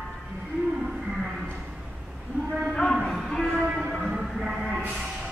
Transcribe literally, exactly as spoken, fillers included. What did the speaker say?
手すりをつかまり、黄色い線の内側にお乗りください。